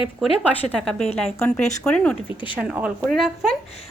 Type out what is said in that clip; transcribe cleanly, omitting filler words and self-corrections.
করে পাশে থাকা bell icon press করে নোটিফিকেশান অল করে রাখবেন।